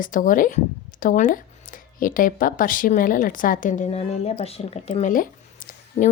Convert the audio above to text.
ತೊಗೋರಿ. ತೊಗೊಂಡು ಈ ಟೈಪ ಪರ್ಶಿ ಮೇಲೆ ಲಟ್ಸಾತೀನಿ ರೀ ನಾನು ಇಲ್ಲೇ ಪರ್ಶಿನ ಕಟ್ಟೆ ಮೇಲೆ. ನೀವು.